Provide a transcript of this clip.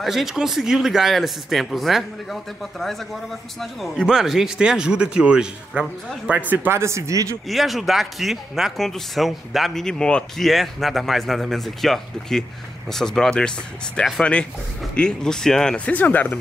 A gente conseguiu ligar ela esses tempos, né? Conseguimos ligar um tempo atrás, agora vai funcionar de novo. E, mano, a gente tem ajuda aqui hoje pra participar desse vídeo e ajudar aqui na condução da mini moto, que é nada mais, nada menos aqui, ó, do que nossas brothers Stephanie e Luciana. Vocês já andaram da